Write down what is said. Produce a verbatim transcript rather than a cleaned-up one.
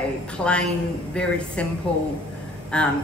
A plain, very simple um,